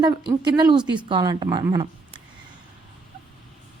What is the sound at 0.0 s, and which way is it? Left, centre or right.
A woman's voice, centre.